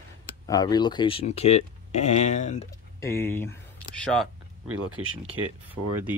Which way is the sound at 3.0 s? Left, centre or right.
Centre.